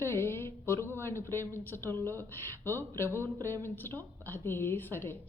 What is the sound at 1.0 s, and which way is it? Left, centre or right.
Speech, left.